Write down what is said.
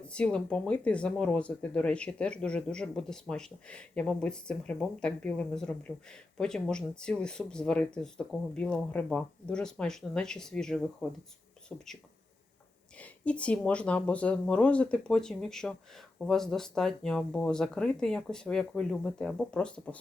Цілим помити і заморозити, до речі, теж дуже-дуже буде смачно. Я, мабуть, з цим грибом так білим і зроблю. Потім можна цілий суп зварити з такого білого гриба. Дуже смачно, наче свіжий виходить супчик. І ці можна або заморозити потім, якщо у вас достатньо, або закрити якось, як ви любите, або просто.